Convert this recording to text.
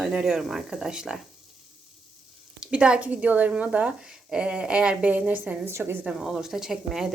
Öneriyorum arkadaşlar. Bir dahaki videolarımı da eğer beğenirseniz, çok izleme olursa çekmeye